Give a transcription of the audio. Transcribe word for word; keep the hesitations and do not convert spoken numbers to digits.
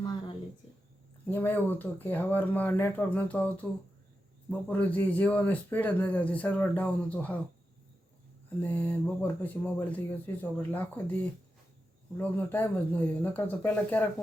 મારા લીધે. એમાં એવું હતું કે સવારમાં નેટવર્ક નહોતું આવતું, બપોર સુધી જીઓની સ્પીડ જ નથી આવતી, સર્વર ડાઉન હતું હાવ. અને બપોર પછી મોબાઈલ થઈ ગયો સ્વિચ ઓફ, એટલે આખો દી બ્લોગનો ટાઈમ જ ન રહ્યો. નકર તો પહેલાં ક્યારેક.